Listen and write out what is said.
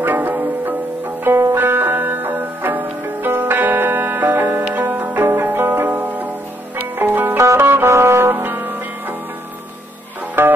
(no speech)